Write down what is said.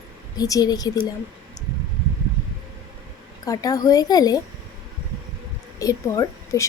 ভিজিয়ে রেখে দিলাম। কাটা হয়ে গেলে এরপর প্রেশার।